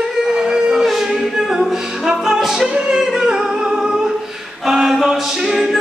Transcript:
She knew. I thought she knew. I thought she knew.